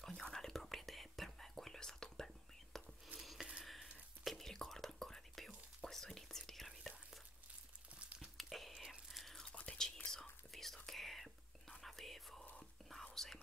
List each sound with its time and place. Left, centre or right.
0.0 s whispering: centre
3.2 s a sound: centre
4.2 s whispering: centre
8.0 s a sound: right
8.4 s whispering: centre
9.5 s whispering: centre